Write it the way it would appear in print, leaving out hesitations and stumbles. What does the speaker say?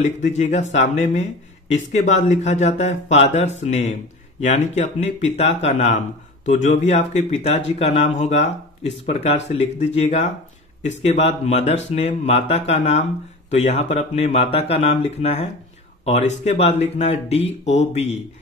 लिख दीजिएगा सामने में। इसके बाद लिखा जाता है फादर्स नेम, यानी कि अपने पिता का नाम। तो जो भी आपके पिताजी का नाम होगा इस प्रकार से लिख दीजिएगा। इसके बाद मदर्स नेम, माता का नाम, तो यहाँ पर अपने माता का नाम लिखना है। और इसके बाद लिखना है DOB।